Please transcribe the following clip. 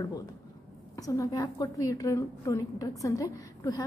ಕೊಡ್ಬೋದು. ಸೊ ನಾವು ಯಾಕೆ ಕೊಟ್ವಿ ಯುಟ್ರೋಟೋನಿಕ್ ಡ್ರಗ್ಸ್ ಅಂದರೆ ಟು have.